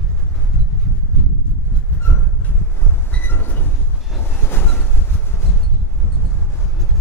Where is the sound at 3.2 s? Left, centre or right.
Left.